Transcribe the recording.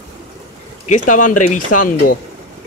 ¿Qué estaban revisando?